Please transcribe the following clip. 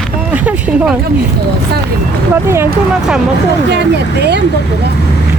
พี่น้อง ก็มีตัวสร้างเอง รถนี่ยังขึ้นมาขำมาขึ้น แกเนี่ยเต็มตัวกูแล้ว